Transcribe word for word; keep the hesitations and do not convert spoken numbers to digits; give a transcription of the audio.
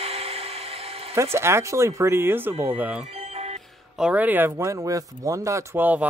That's actually pretty usable though. Already I've went with one point twelve.